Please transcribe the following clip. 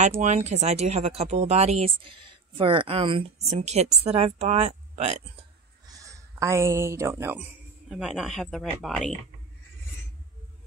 Add one because I do have a couple of bodies for some kits that I've bought, but I don't know. I might not have the right body.